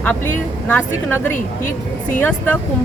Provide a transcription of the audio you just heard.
आपली नाशिक नगरी ही सिंहस्थ कुंभ.